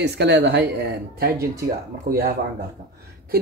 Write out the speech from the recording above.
Iska leedahay tangentiga markuu yahay half angle-ka.